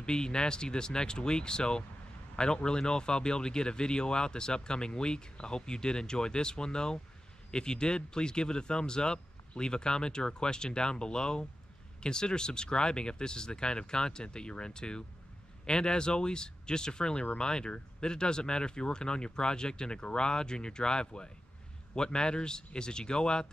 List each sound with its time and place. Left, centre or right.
0.0 s speech: left